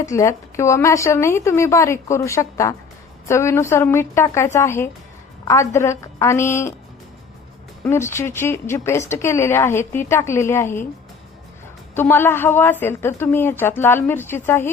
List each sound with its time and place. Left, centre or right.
0.0 s speech: centre
7.9 s speech: centre
11.9 s speech: centre